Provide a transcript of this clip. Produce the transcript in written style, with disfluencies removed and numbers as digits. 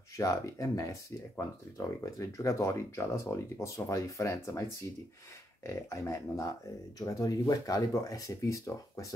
Xavi e Messi, e quando ti ritrovi quei tre giocatori già da soli ti possono fare differenza, ma il City, ahimè, non ha giocatori di quel calibro e si è visto questa